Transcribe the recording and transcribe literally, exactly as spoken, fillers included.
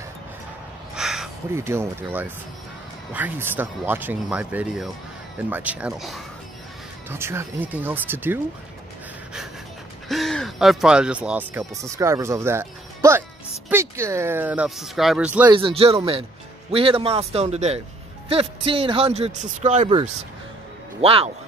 What are you doing with your life? Why are you stuck watching my video and my channel? Don't you have anything else to do? I've probably just lost a couple subscribers over that. But speaking of subscribers, ladies and gentlemen, we hit a milestone today. fifteen hundred subscribers. Wow.